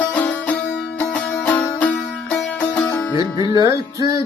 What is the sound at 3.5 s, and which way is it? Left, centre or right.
Music, right.